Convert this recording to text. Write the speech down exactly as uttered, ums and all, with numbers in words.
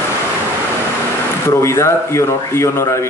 Probidad y, honor, y honorabilidad.